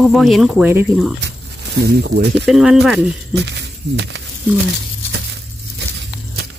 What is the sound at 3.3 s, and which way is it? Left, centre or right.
Speech, right.